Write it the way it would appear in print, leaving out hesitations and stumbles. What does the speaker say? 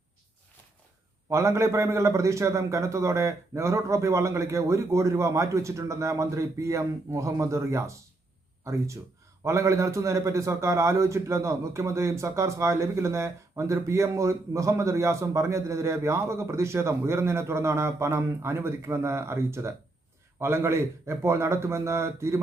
വള്ളംകളി പ്രേമികളുടെ പ്രതിഷേധം കനത്തതോടെ നെഹ്റു ട്രോഫി വള്ളംകളിക്ക് 1 കോടി രൂപ മാറ്റിവെച്ചിട്ടുണ്ടെന്ന് മന്ത്രി PM Muhammad Riyas അറിയിച്ചു. വള്ളംകളി നടത്തുന്നതിനെപ്പറ്റി സർക്കാർ ആലോചിച്ചിട്ടില്ലെന്നോ മുഖ്യമന്ത്രിയും സർക്കാർ സഹായം ലഭിക്കില്ലെന്ന് മന്ത്രി PM Muhammad റിയാസും പറഞ്ഞതിനെതിരെ വ്യാപക പ്രതിഷേധം ഉയർന്നതിനെ തുടർന്നാണ് പണം അനുവദിക്കുമെന്ന് അറിയിച്ചത്. വള്ളംകളി എപ്പോൾ നടത്തുമെന്ന്.